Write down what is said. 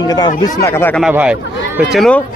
ᱠᱮᱫᱟ, ᱦᱩᱫᱤᱥ ᱨᱮᱱᱟᱜ ᱠᱟᱛᱷᱟ ᱠᱟᱱᱟ ᱵᱷᱟᱭ᱾ ᱛᱚ ᱪᱚᱞᱚ᱾